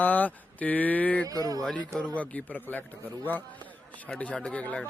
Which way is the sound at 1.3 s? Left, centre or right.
Right.